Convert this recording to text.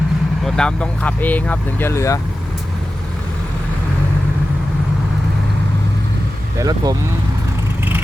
รถดำต้องขับเองครับถึงจะเหลือ แต่รถผม